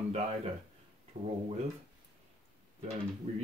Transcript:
Die to roll with. Then we've